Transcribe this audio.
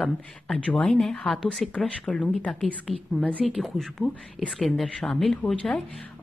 अजवाइन है, हाथों से क्रश कर लूँगी ताकि इसकी मज़े की खुशबू इसके अंदर शामिल हो जाए।